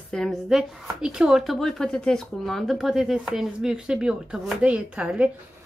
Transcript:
Patateslerimizi de iki orta boy patates kullandım. Patatesleriniz büyükse bir orta boy da yeterli.